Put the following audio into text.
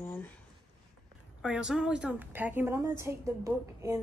Alright, so I'm always done packing, but I'm gonna take the book and